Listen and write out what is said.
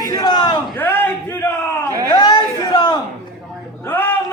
Sriram, Jai Sriram, Jai Sriram. Ram.